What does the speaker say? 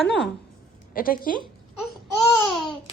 জানো এটা কি?